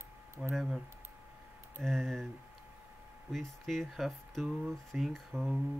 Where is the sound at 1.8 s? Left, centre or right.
Centre.